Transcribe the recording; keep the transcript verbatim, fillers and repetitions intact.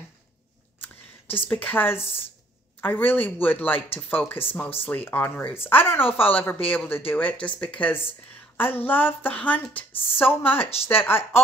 Just because I really would like to focus mostly on roots. I don't know if I'll ever be able to do it, just because I love the hunt so much that I